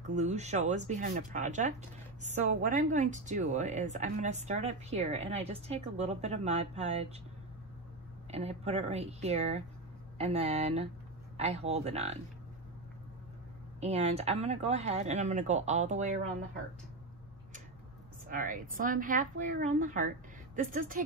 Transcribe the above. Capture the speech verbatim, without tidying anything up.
Glue shows behind a project. So what I'm going to do is I'm gonna start up here and I just take a little bit of Mod Podge and I put it right here, and then I hold it on. And I'm gonna go ahead and I'm gonna go all the way around the heart. All right, so I'm halfway around the heart. This does take